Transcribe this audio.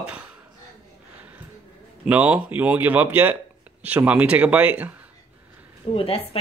No? You won't give up yet? Should mommy take a bite? Ooh, that's spicy.